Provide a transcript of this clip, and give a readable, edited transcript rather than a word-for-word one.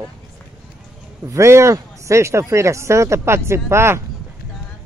Venha Sexta-feira Santa participar.